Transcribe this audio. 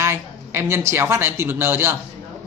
Em nhân chéo phát là em tìm được N chưa?